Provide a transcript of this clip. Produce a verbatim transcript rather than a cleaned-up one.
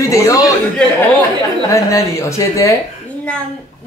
いてよ。お、何何教えて。みんな。